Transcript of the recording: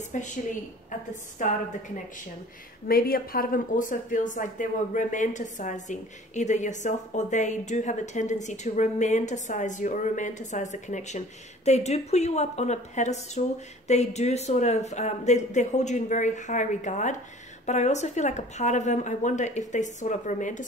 Especially at the start of the connection. Maybe a part of them also feels like they were romanticizing either yourself, or they do have a tendency to romanticize you or romanticize the connection. They do put you up on a pedestal. They do sort of, they hold you in very high regard. But I also feel like a part of them, I wonder if they sort of romanticize.